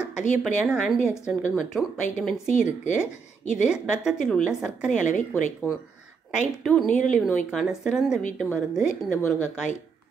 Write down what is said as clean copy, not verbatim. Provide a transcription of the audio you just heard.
அதிகப்படியான ஆன்டி ஆக்சிடென்ட்கள் மற்றும் vitamin C இருக்குது. இது இரத்தத்தில் உள்ள சர்க்கரை அளவை குறைக்கும். டைப் 2 நீரிழிவு நோய்க்கான சிறந்த வீட்டு மருந்து இந்த முருங்கைக்காய்.